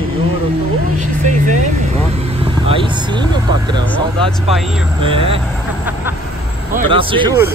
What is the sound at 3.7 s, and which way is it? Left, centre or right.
Speech, centre.